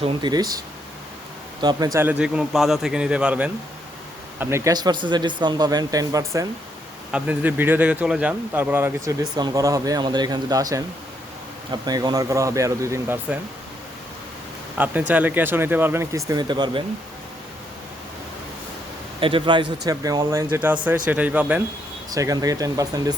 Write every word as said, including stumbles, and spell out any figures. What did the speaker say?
উনতিরিশ। তো আপনি চাইলে যে কোনো প্লাজা থেকে নিতে পারবেন। আপনি ক্যাশ পারচেজে ডিসকাউন্ট পাবেন টেন পার্সেন্ট। আপনি যদি ভিডিও দেখে চলে যান, তারপর আরও কিছু ডিসকাউন্ট করা হবে। আমাদের এখানে যদি আসেন, আপনাকে অনার করা হবে আরও দুই তিন পার্সেন্ট। আপনি চাইলে ক্যাশও নিতে পারবেন, কিস্তিও নিতে পারবেন। এটার প্রাইস হচ্ছে আপনি অনলাইন যেটা আছে সেটাই পাবেন, সেখান থেকে টেন পার্সেন্ট।